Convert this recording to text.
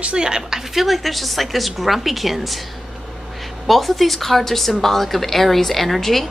Actually, I feel like there's just like this grumpykins. Both of these cards are symbolic of Aries energy.